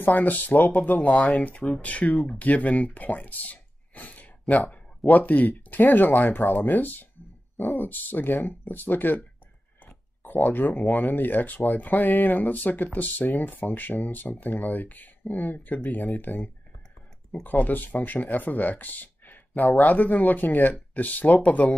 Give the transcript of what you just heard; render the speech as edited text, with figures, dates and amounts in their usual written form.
Find the slope of the line through two given points. Now, what the tangent line problem is, well, let's look at quadrant 1 in the xy plane, and let's look at the same function, something like, it could be anything. We'll call this function f of x. Now, rather than looking at the slope of the